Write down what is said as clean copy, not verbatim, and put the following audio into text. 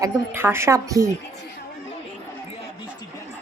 একদম ঠাসা ভিড়।